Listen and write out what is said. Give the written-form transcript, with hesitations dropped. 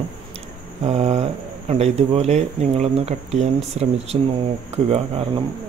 കണ്ടോ, ഇതുപോലെ നിങ്ങളൊന്ന് കട്ട് ചെയ്യാൻ ശ്രമിച്ച് നോക്കുക. കാരണം